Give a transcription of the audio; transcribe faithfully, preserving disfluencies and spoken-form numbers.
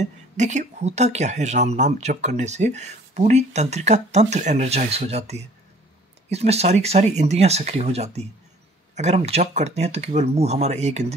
देखिए होता क्या है, राम नाम जप करने से पूरी तंत्रिका तंत्र एनर्जाइज हो जाती है, इसमें सारी की सारी इंद्रियां सक्रिय हो जाती हैं। अगर हम जप करते हैं तो केवल मुंह हमारा एक इंद्रिय।